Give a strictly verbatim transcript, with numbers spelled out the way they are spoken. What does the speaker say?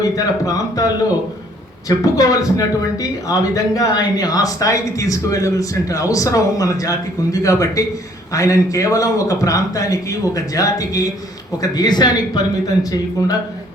ఇతర ప్రాంతాల్లో చెప్పుకోవలసినటువంటి ఆ విధంగా ఆయన్ని ఆ స్థాయికి తీసుకువెళ్ళవలసిన అవసరం మన జాతికి ఉంది. కాబట్టి ఆయనని కేవలం ఒక ప్రాంతానికి, ఒక జాతికి, ఒక దేశానికి పరిమితం చేయకుండా.